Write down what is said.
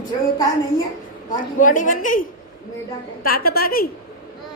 होता नहीं है, बॉडी बन गई, ताकत आ गई।